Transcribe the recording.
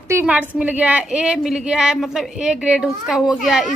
Marks मिल गया है, ए मिल गया है, मतलब ए ग्रेड उसका हो गया।